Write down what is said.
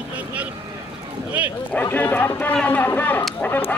وكيد عبد الله معصرة. وقد.